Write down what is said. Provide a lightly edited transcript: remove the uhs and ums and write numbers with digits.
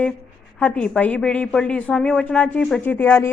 हाती पायी बेडी पडली, स्वामी वचनाची प्रचिती आली.